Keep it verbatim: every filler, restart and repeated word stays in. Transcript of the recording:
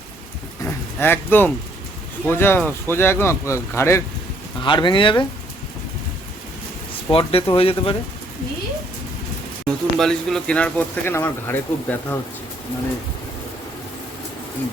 একদম সোজা সোজা একদম ঘাড়ের হাড় ভেঙে যাবে, স্পট ডেথ হয়ে যেতে পারে। নতুন বালিশগুলো কেনার পর থেকে না আমার ঘাড়ে খুব ব্যথা হচ্ছে, মানে।